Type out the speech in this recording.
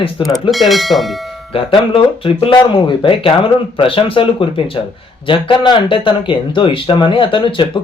ఇస్తున్నట్లు తెలుస్తోంది. గతంలో RRR మూవీపై కెమెరూన్ ప్రశంసలు కురిపించారు. జక్కన్న అంటే తనకు ఎంతో ఇష్టమని అతను.